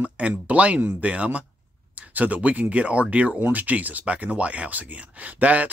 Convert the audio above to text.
And blame them so that we can get our dear orange Jesus back in the White House again. That's